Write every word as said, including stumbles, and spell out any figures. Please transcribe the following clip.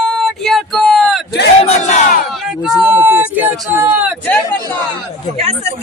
येळकोट जय मल्हार. योजना नको, एस टी आरक्षण. जय मल्हार. या.